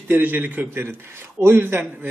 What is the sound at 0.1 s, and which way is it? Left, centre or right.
A man's voice, right.